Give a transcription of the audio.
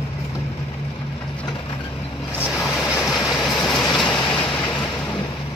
(no speech)